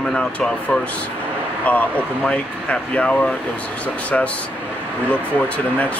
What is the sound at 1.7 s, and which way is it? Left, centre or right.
Speech, left.